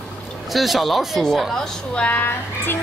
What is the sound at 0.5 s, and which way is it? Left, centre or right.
Speech, centre.